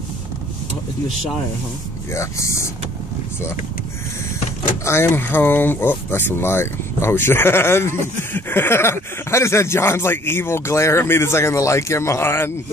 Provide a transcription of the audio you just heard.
Oh, in the Shire, huh? Yes. So, I am home. Oh, that's some light. Oh, shit. I just had John's like evil glare at me the second the light came on.